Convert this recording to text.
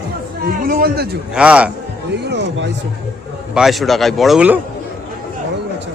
এইগুলো বলতেছো? হ্যাঁ। এইগুলো 2200। 2200 টাকায়। বড়গুলো? বড়গুলো।